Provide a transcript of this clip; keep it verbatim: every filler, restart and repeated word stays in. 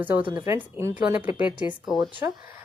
Use అవుతుంది friends. ఇంట్లోనే prepare చేసుకోవచ్చు.